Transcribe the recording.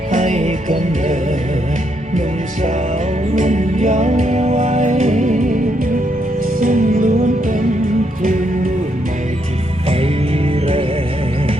ให้กำเนิดหนุ่มสาวรุ่นเยาว์วัย ซึ่งล้วนเป็นคลื่นลูกใหม่ที่ไฟแรง